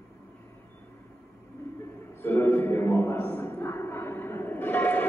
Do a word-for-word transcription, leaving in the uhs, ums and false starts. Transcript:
Cela fait également as.